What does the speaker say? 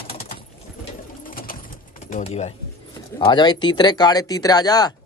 लो जी भाई, आजा भाई तीतरे काड़े तीतरे आजा।